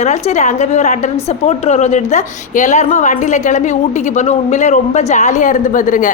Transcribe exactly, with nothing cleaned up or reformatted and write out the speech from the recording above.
அதனால சரி அங்கே போய் ஒரு அட்டண்டன்ஸை போட்டு வருவோம் சொல்லிட்டு தான் எல்லாருமே வண்டியில் கிளம்பி ஊட்டிக்கு போனோம். உண்மையிலே ரொம்ப ஜாலியாக இருந்து பார்த்துருங்க.